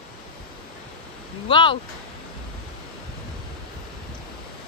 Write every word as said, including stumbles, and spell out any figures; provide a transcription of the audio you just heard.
Wow.